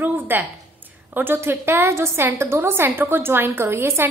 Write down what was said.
Prove that. और जो theta है, जो सेंटर, दोनों सेंटर को ज्वाइन करो, ये।